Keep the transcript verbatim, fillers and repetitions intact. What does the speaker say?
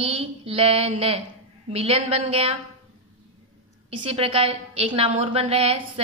ल न, मिलन बन गया। इसी प्रकार एक नाम और बन रहा है।